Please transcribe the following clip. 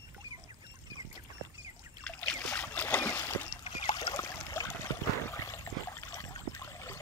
(no speech)